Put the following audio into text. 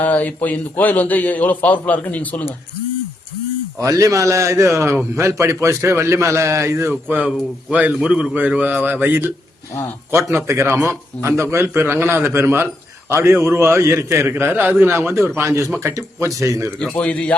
இப்போ இந்த கோயில் வந்து எவ்வளவு பவர்ஃபுல்லா இருக்குன்னு நீங்க சொல்லுங்க. வள்ளிமலை இது மேல்படி போஸ்ட் வள்ளிமலை இது கோயில் முருகர் கோயில் வயல் கோட்டநத்த கிராமம். அந்த கோயில் பேர் ரங்கநாத பெருமாள் அப்படியே உருவாகி இயற்கையா இருக்கிறாரு. அதுக்கு நாங்க வந்து ஒரு 15 வருஷமா கட்டி பூஜை செய்யணும் இருக்கிறோம். இப்போ இது.